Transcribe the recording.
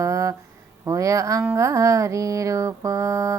होय अंग हरिरूप.